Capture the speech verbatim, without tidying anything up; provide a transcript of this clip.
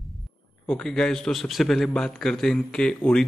Okay guys, तो सबसे पहले बात करते हैं इनके ओरिजिन।